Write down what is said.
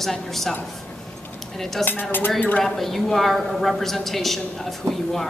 Yourself. And it doesn't matter where you're at, but you are a representation of who you are.